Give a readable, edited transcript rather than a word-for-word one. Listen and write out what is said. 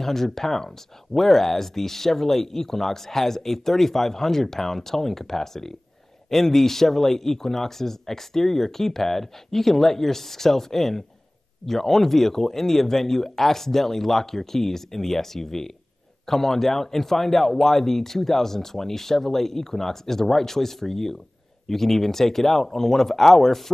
Pounds, whereas the Chevrolet Equinox has a 3,500 pound towing capacity. In the Chevrolet Equinox's exterior keypad, you can let yourself in your own vehicle in the event you accidentally lock your keys in the SUV. Come on down and find out why the 2020 Chevrolet Equinox is the right choice for you. You can even take it out on one of our free